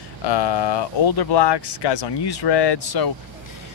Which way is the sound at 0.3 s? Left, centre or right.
Left.